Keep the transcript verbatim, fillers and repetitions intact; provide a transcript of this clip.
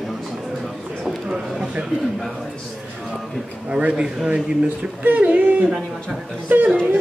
Okay. All right behind you, Mister Penny. Benny, watch out. Penny.